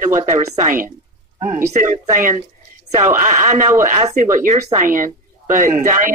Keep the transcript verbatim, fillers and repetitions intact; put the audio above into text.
To what they were saying. Mm. You see what I'm saying? So I, I know what I see what you're saying, but Mm. Diane.